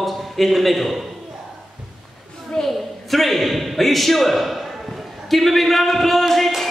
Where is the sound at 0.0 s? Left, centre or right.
Centre.